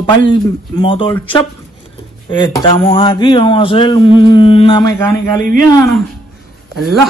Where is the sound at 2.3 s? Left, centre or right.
Centre.